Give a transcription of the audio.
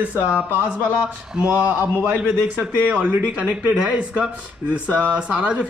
पास वाला आप मोबाइल पे देख सकते हैं ऑलरेडी कनेक्टेड है। इसका सारा जो।